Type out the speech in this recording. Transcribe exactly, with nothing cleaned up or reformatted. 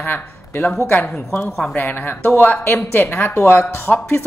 ฮะ เดี๋ยวเราพูดกันถึงเรื่องความแรงนะฮะ ตัว เอ็ม เจ็ด นะฮะ ตัวท็อปที่สุด